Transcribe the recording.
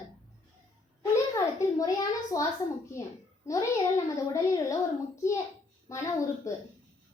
குளிர்காலத்தில் முறையான சுவாசம் முக்கியம். நுரையீரல் நமது உடலில் உள்ள ஒரு முக்கியமான உறுப்பு.